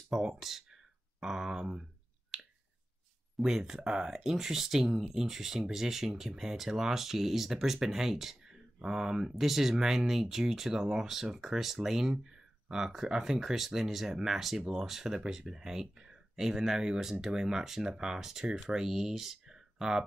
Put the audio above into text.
Spot with interesting position compared to last year is the Brisbane Heat. This is mainly due to the loss of Chris Lynn. I think Chris Lynn is a massive loss for the Brisbane Heat, even though he wasn't doing much in the past 2-3 years.